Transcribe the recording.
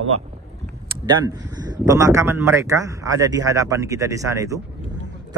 Allah. Dan pemakaman mereka ada di hadapan kita di sana itu.